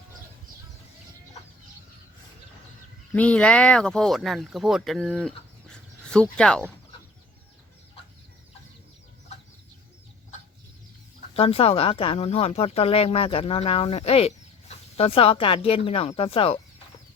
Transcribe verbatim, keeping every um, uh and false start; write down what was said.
มีแล้วกระโพดนั่นกระโพดอัน สุกเจ้า ตอนเช้ากับอากาศร้อนๆพอตอนแรกมากับหนาวๆนะเอ้ย ตอนเช้าอากาศเย็นพี่น้องตอนเช้า